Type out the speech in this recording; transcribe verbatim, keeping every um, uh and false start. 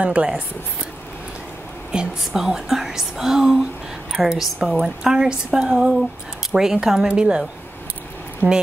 Sunglasses. Inspo and Arspo, Herspo and Arspo. Rate and comment below. Next.